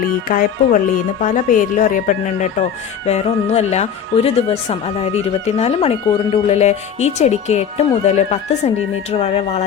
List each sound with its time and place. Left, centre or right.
0.0 s speech: left